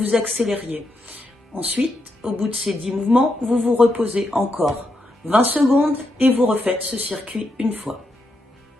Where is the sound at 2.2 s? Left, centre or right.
Right.